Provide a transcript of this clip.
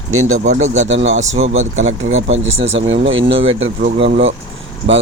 దీంతోపాటు గతంలో ఆసిఫాబాద్ కలెక్టర్గా పనిచేసిన సమయంలో ఇన్నోవేటర్ ప్రోగ్రాంలో.